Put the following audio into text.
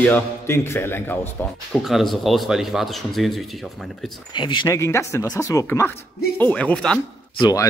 Wir den Querlenker ausbauen. Ich guck gerade so raus, weil ich warte schon sehnsüchtig auf meine Pizza. Hä, wie schnell ging das denn? Was hast du überhaupt gemacht? Nichts. Oh, er ruft an. So,